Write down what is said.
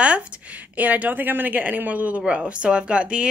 Left, and I don't think I'm going to get any more LuLaRoe. So I've got these.